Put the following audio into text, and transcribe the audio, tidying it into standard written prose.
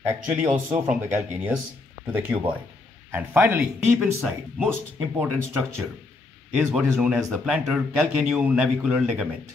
Actually also from the calcaneus to the cuboid. And finally, deep inside, most important structure is what is known as the plantar calcaneonavicular ligament.